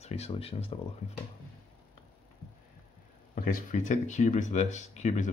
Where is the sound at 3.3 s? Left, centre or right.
Left.